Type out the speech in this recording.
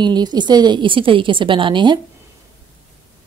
Leaves इसे इसी तरीके से बनाने हैं।